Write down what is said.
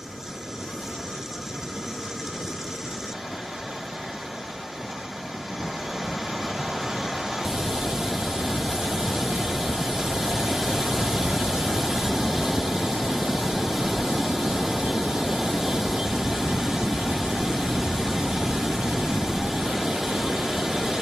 (no speech)